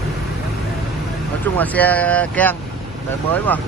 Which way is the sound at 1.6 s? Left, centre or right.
Centre.